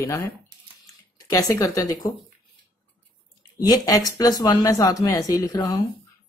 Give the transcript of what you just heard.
लेना है। कैसे करते हैं देखो, ये x plus 1 मैं साथ में ऐसे ही लिख रहा हूं।